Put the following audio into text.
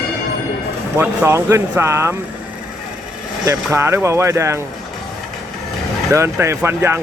หมด2ขึ้น3เจ็บขาด้วยว่าไว้แดง เดินเตะฟันยาง